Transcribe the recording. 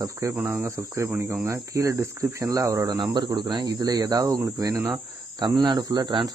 Subscribe பண்ணாதவங்க subscribe பண்ணிக்கோங்க. கீழே டிஸ்கிரிப்ஷனில் அவரோட நம்பர் கொடுக்குறேன். இதில் ஏதாவது உங்களுக்கு வேணும்னா தமிழ்நாடு ஃபுல்லாக.